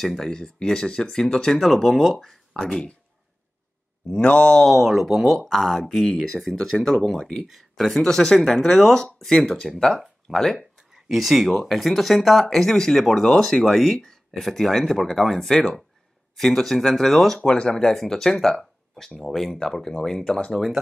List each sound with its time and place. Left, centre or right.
0.0 s speech: centre
0.3 s speech: centre
4.1 s a sound: left
4.6 s speech: centre
10.9 s speech: centre
17.4 s speech: centre